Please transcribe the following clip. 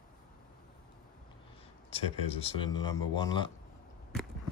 Tip is a cylinder number 1 look.